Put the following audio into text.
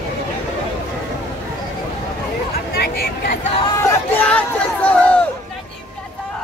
अपना टीम कैसा हो?